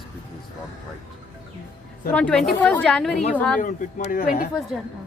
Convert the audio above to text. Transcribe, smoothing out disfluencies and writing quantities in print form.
Speaking is not right. On 21st January you have tweet ಮಾಡಿದ್ದಾರೆ. 21st Jan.